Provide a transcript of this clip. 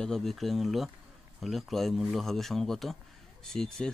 টাকা বিক্রয় মূল্য হলে ক্রয় মূল্য হবে সমান কত? 6x।